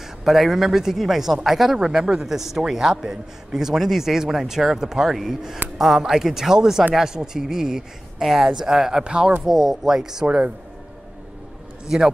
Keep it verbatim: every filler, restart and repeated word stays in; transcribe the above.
But I remember thinking to myself, I gotta remember that this story happened, because one of these days when I'm chair of the party, um, I can tell this on national T V as a, a powerful, like, sort of, you know,